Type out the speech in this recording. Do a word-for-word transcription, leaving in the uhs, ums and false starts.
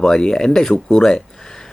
ഭാര്യ. എന്റെ ഷുക്കൂറെ.